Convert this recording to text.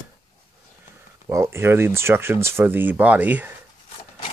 Well, here are the instructions for the body.